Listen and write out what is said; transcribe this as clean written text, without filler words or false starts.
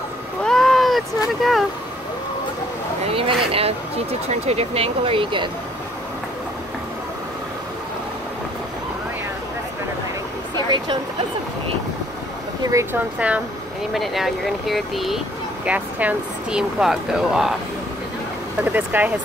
Whoa, it's about to go. Any minute now. Do you need to turn to a different angle or are you good? Oh yeah, that's better lighting. See Rachel and that's okay. Okay, Rachel and Sam, any minute now you're going to hear the Gastown steam clock go off. Look at this guy has